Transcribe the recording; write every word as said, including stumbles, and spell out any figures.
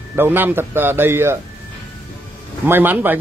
Đầu năm thật đầy may mắn và.